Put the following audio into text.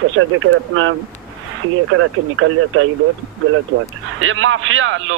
पैसा देकर अपना क्लियर करा के निकल जाता है, ये बहुत गलत बात है। ये माफिया लोग।